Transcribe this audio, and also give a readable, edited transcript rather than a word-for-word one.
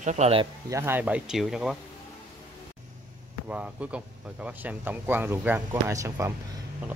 Rất là đẹp, giá 27 triệu cho các bác. Và cuối cùng mời các bác xem tổng quan ruột gan của hai sản phẩm.